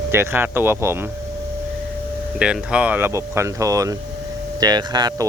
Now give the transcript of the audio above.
เจอค่าตัวผม เดินท่อระบบ control เจอค่าตัว